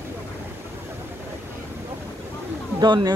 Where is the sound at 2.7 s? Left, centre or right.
Right.